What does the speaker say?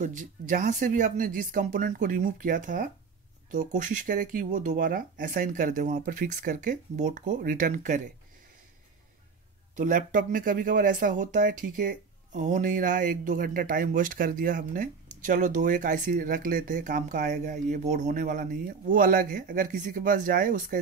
तो जहाँ से भी आपने जिस कंपोनेंट को रिमूव किया था तो कोशिश करें कि वो दोबारा असाइन कर दे, वहाँ पर फिक्स करके बोर्ड को रिटर्न करे। तो लैपटॉप में कभी कभार ऐसा होता है, ठीक है हो नहीं रहा, 1-2 घंटा टाइम वेस्ट कर दिया हमने, चलो दो एक आईसी रख लेते हैं, काम का आएगा, ये बोर्ड होने वाला नहीं है, वो अलग है। अगर किसी के पास जाए उसका।